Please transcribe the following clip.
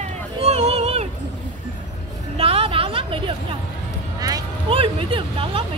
Ui ui ui. Đá lắc mấy điểm nhỉ? Ui, mấy điểm đá lắc mấy.